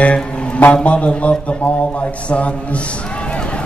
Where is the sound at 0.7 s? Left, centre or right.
Left.